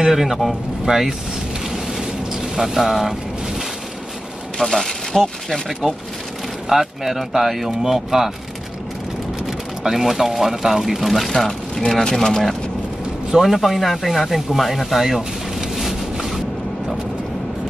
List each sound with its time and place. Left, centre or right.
0.0 s speech: centre
2.5 s speech: centre
4.6 s speech: centre
6.7 s speech: centre
9.8 s speech: centre
11.9 s speech: centre
13.3 s speech: centre
15.0 s vehicle: centre